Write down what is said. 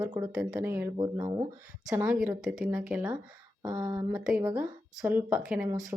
ಕೊಡುತ್ತೆ ಅಂತಲೇ ಹೇಳ್ಬೋದು ನಾವು. ಚೆನ್ನಾಗಿರುತ್ತೆ ತಿನ್ನೋಕ್ಕೆಲ್ಲ. ಮತ್ತು ಇವಾಗ ಸ್ವಲ್ಪ ಕೆನೆ ಮೊಸರು.